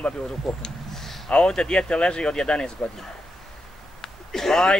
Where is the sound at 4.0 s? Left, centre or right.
Centre.